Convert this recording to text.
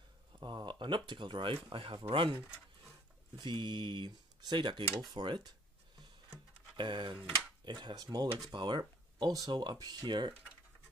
An optical drive. I have run the SATA cable for it, and it has Molex power. Also up here.